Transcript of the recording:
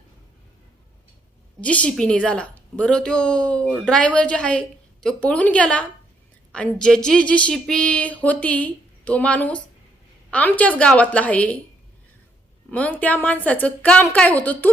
JCBने झाला. बरं, तो ड्रायव्हर जे आहे तो पळून गेला आणि ज्याची JCB होती तो माणूस आमच्याच गावातला आहे. मग त्या माणसाचं काम काय होतं?